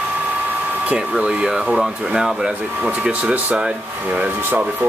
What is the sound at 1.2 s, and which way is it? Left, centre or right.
Speech, right.